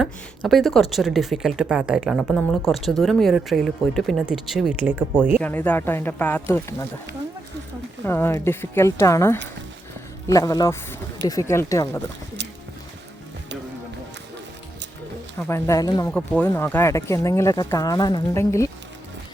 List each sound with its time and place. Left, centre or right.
0.0 s speech: centre
5.4 s speech: centre
8.0 s speech: centre
12.4 s clip-clop: right
15.4 s speech: centre